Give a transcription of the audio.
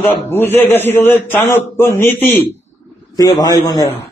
আমরা বুঝে গেছি তাদের চাণক্য নীতি। প্রিয় ভাই বোনেরা।